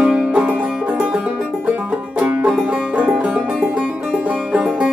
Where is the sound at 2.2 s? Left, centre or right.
Right.